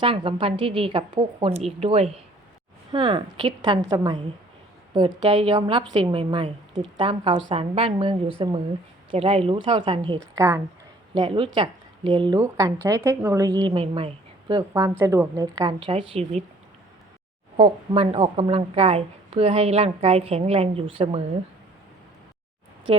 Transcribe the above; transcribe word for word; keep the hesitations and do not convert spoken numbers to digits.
สร้างสัมพันธ์ที่ดีกับผู้คนอีกด้วย ห้า คิดทันสมัย เปิดใจยอมรับสิ่งใหม่ๆ ติดตามข่าวสารบ้านเมืองอยู่เสมอ จะได้รู้เท่าทันเหตุการณ์ และรู้จักเรียนรู้การใช้เทคโนโลยีใหม่ๆ เพื่อความสะดวกในการใช้ชีวิต หก หมั่นออกกำลังกายเพื่อให้ร่างกายแข็งแรงอยู่เสมอ เจ็ด